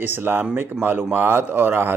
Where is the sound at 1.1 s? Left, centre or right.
Right.